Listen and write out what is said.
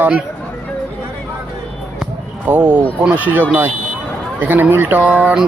ও কোনো সুযোগ নয় এখানে মিল্টন।